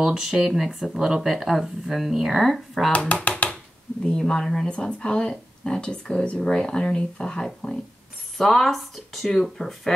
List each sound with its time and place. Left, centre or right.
0.0 s speech: centre
2.9 s speech: left
4.0 s speech: centre